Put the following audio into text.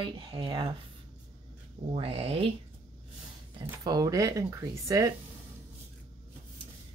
Halfway and fold it and crease it.